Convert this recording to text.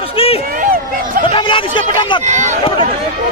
पटम लाग इसके, पटम लाग।